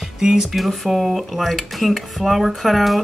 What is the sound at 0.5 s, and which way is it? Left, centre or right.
Speech, centre.